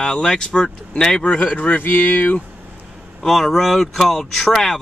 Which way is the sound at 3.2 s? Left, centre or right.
Centre.